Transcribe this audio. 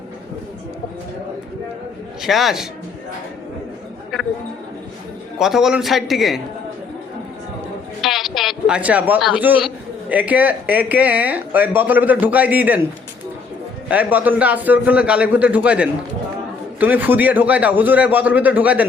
শেষ। কথা বলুন সাইড থেকে। হ্যাঁ, শেষ। আচ্ছা হুজুর, একে একে ওই বোতলের ভিতরে ঢুকাই দিয়ে দেন। এই বোতলটা আস্তে করে গালের ভিতরে ঢুকাই দেন। তুমি ফু দিয়ে ঢুকাই দাও। হুজুর, এই বোতলের ভিতরে ঢুকাই দেন।